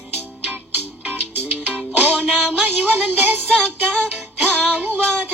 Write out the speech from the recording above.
โอนามาอีวานันเดสกาถามว่า